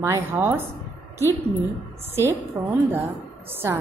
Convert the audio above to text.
My house keep me safe from the sun.